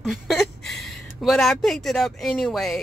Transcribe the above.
But I picked it up anyway.